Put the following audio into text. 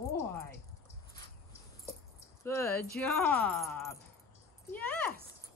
Boy. Good job. Yes.